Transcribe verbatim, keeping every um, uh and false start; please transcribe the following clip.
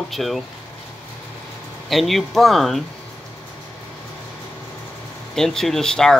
Two, and you burn into the styrofoam.